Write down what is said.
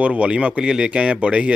और वॉल्यूम आपके लिए लेके आए हैं बड़े ही।